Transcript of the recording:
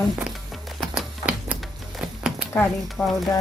কারি powder.